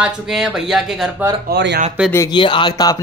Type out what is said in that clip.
आ चुके हैं भैया के घर पर और यहाँ पे देखिए आग तापने।